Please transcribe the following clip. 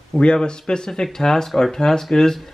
We have a specific task. Our task is